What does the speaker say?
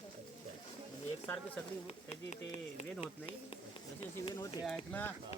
अच्छा, म्हणजे एकसारखी सगळी त्याची ते वेन होत नाही, जशी जशी वेन होते. ऐक ना.